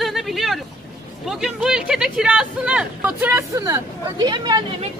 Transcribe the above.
Biliyoruz. Bugün bu ülkede kirasını, faturasını ödeyemeyen emekli